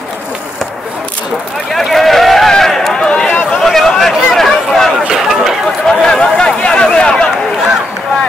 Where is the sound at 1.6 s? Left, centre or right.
Centre.